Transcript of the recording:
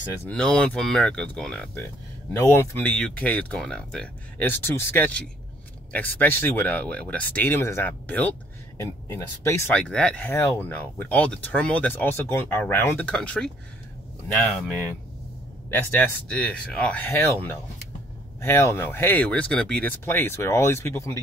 Says no one from America is going out there. No one from the UK is going out there. It's too sketchy, especially with a stadium that's not built in a space like that. Hell no. With all the turmoil that's also going around the country. Nah, man. That's this. Oh, hell no. Hell no. Hey, it's going to be this place where all these people from the